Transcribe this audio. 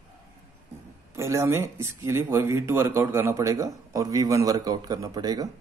पहले हमें इसके लिए V2 workout करना पड़ेगा और V1 workout करना पड़ेगा।